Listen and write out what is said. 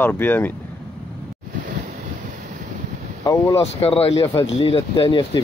ربي امين. أول اسكر ليا في هاد الليلة الثانية في.